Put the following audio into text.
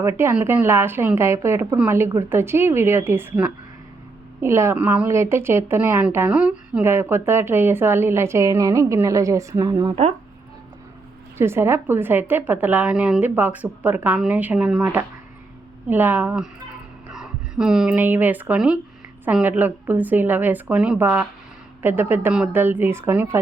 కాబట్టి అందుకని లాస్ట్లో ఇంకా అయిపోయేటప్పుడు మళ్ళీ గుర్తొచ్చి వీడియో తీస్తున్నా. ఇలా మామూలుగా అయితే చేత్తోనే అంటాను, ఇంకా కొత్తగా ట్రై చేసే వాళ్ళు ఇలా చేయని అని గిన్నెలో చేస్తున్నాను అనమాట. చూసారా, పులుసు అయితే పతలాగానే ఉంది, బాగా సూపర్ కాంబినేషన్ అనమాట. ఇలా నెయ్యి వేసుకొని సంగట్లో పులుసు ఇలా వేసుకొని బాగా పెద్ద పెద్ద ముద్దలు తీసుకొని.